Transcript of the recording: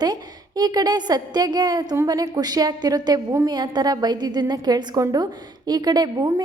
ಈ ಕಡೆ ಸತ್ಯಗೆ ತುಂಬಾ ಖುಷಿ ಆಗ್ತಿರುತ್ತೆ ಭೂಮಿ ಆ ಥರ ಬೈದಿದ್ದನ್ನು ಕೇಳಿಸ್ಕೊಂಡು. ಈ ಕಡೆ ಭೂಮಿ.